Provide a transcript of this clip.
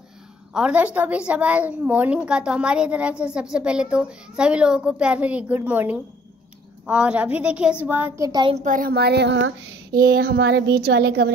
और दोस्तों अभी समय मॉर्निंग का, तो हमारी तरफ से सबसे पहले तो सभी लोगों को प्यार भरी गुड मॉर्निंग। और अभी देखिए सुबह के टाइम पर हमारे यहाँ ये हमारे बीच वाले कमरे।